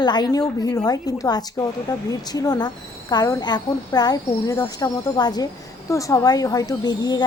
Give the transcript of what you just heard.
লাইনেও ভিড় হয়, কিন্তু আজকে অতটা ভিড় ছিল না, কারণ এখন প্রায় 9:45 মতো বাজে। তো সবাই হয়তো বেরিয়ে।